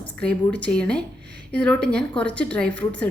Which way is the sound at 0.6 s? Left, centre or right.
Centre.